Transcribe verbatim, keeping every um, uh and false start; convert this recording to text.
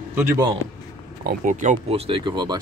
Tudo de bom. Ó, um pouquinho, ó o posto aí que eu vou abastecer.